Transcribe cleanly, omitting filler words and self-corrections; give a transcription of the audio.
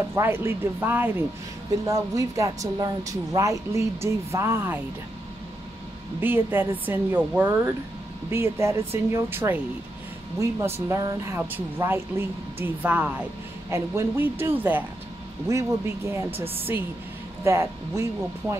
Rightly dividing. Beloved, we've got to learn to rightly divide. Be it that it's in your word, be it that it's in your trade. We must learn how to rightly divide. And when we do that, we will begin to see that we will point.